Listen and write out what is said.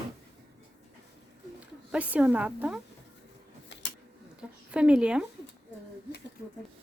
Пасіоната, Фемілє.